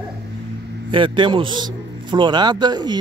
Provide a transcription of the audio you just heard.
Temos florada e